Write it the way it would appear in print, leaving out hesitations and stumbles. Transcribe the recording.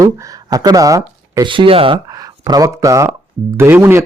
అక్కడ యెషయా ప్రవక్త దేవుని